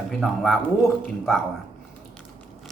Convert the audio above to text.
พี่น้องว่าอู้กินเปล่านะ